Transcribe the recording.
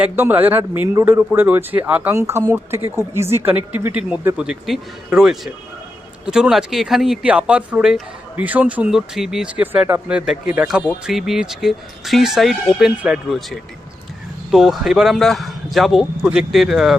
একদম রাজারহাট মেন রোডের ওপরে রয়েছে, আকাঙ্ক্ষা মোড় থেকে খুব ইজি কানেক্টিভিটির মধ্যে প্রজেক্টটি রয়েছে। তো চলুন আজকে এখানেই একটি আপার ফ্লোরে ভীষণ সুন্দর 3 BHK flat আপনাদের দেখাবো। 3 BHK 3 side open flat রয়েছে এটি। তো এবার আমরা যাব প্রজেক্টের।